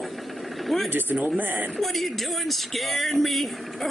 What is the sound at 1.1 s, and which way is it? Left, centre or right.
Speech, right.